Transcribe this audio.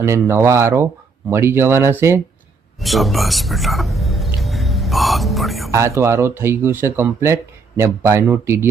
અને નવા આરો મળી જવાના છે. શાબાશ બેટા, बहुत बढ़िया. આ તો આરો થઈ ગયું છે કમ્પ્લેટ ને ભાઈનું ટીડીએસ.